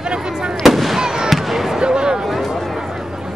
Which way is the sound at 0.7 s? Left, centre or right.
Centre.